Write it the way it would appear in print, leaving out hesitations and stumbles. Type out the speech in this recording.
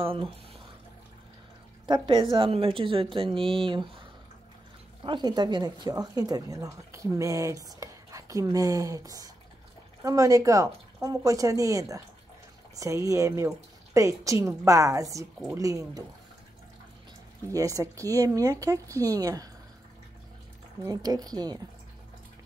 Tá pesando meus 18 aninhos. Olha quem tá vindo aqui, ó. Olha quem tá vindo, ó. Arquimedes, Arquimedes. Ô, meu negão, como coisa linda. Esse aí é meu pretinho básico, lindo. E essa aqui é minha quequinha. Minha quequinha.